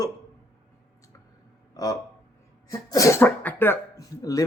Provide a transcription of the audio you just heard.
একটা।